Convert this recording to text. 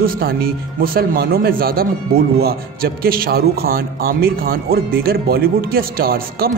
हिंदुस्तानी मुसलमानों में ज़्यादा मकबूल हुआ, जबकि शाहरुख खान, आमिर खान और दीगर बॉलीवुड के स्टार्स कम।